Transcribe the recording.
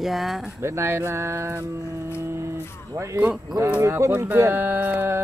Dạ. Bên này là quân.